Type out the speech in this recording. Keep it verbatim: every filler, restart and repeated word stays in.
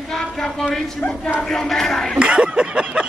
Κάποια κορίτσι μου και αύριο μέρα είναι.